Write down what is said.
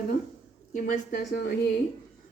बघा, हे मस्त असं हे.